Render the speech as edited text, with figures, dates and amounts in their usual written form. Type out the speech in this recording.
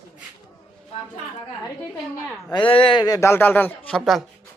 এই, ডাল ডাল ডাল, সব ডাল।